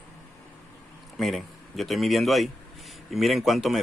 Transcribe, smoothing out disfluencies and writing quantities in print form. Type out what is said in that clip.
Miren, yo estoy midiendo ahí y miren cuánto me